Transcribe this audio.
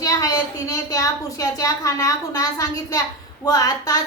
आहेत. तिने त्या पुरुषाच्या खाणाखुणा सांगितल्या व आत्ताच.